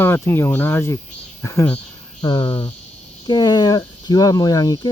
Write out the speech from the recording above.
같은 경우는 아직 기와 모양이.